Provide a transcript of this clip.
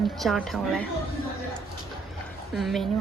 चाट है वाला है। मेन्यू।